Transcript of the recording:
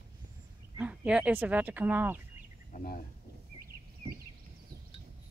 Yeah, it's about to come off. I know.